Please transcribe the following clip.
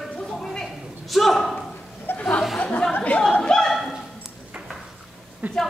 服从命令。是。向左转，向。